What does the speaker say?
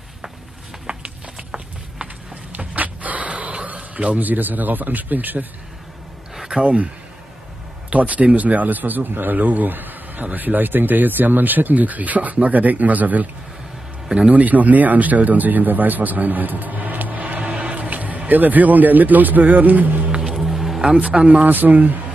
Glauben Sie, dass er darauf anspringt, Chef? Kaum. Trotzdem müssen wir alles versuchen. Ja, Logo. Aber vielleicht denkt er jetzt, Sie haben Manschetten gekriegt. Ach, mag er denken, was er will. Wenn er nur nicht noch mehr anstellt und sich in wer weiß was reinreitet. Irreführung der Ermittlungsbehörden, Amtsanmaßung.